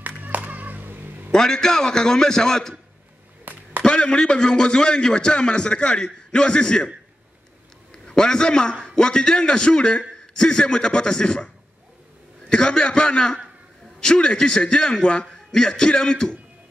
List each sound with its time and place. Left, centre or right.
0.0 s clapping: right
1.3 s a man's voice: centre
3.5 s a sound: right
3.8 s a man's voice: centre
7.9 s a man's voice: centre